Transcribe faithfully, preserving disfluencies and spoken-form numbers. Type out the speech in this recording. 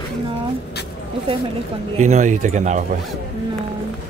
No, ustedes me lo escondieron. Y no dijiste que andaba, pues. No.